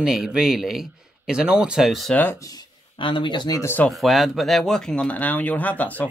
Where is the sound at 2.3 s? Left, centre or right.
Left.